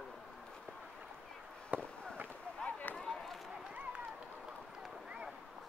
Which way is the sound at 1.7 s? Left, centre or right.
Right.